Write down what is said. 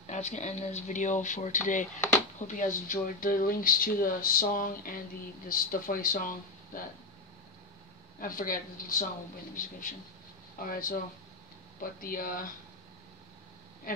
That's gonna end this video for today. Hope you guys enjoyed. The links to the song and the funny song that I forget, the song will be in the description. Alright, so, but the and